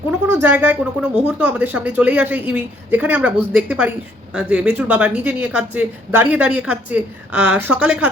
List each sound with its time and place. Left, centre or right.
0.3 s a woman's voice: centre